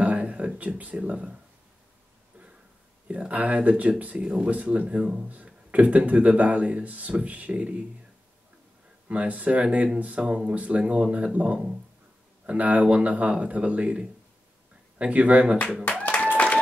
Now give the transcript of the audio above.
I her gypsy lover. Yeah, I the gypsy, a whistling hills, drifting through the valleys, swift shady. My serenading song whistling all night long, and I won the heart of a lady. Thank you very much, everyone.